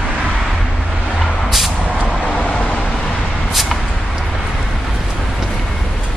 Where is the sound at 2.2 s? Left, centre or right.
Left.